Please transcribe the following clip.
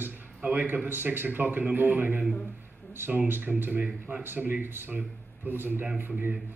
I wake up at 6 o'clock in the morning and songs come to me, like somebody sort of pulls them down from here.